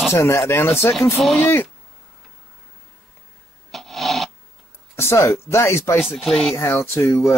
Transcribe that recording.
Turn that down a second for you. So that is basically how to